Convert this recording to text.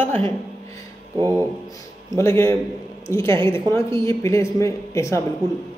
है। तो बोले कि ये क्या है, देखो ना कि ये पहले इसमें ऐसा बिल्कुल।